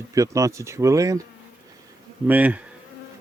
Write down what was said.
15 хвилин ми.